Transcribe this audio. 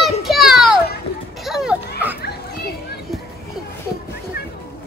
Go! Come on.